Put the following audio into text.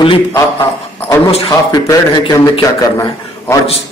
Almost half prepared है कि हमने क्या करना है। और।